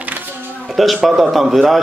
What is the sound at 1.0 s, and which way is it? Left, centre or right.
Speech, centre.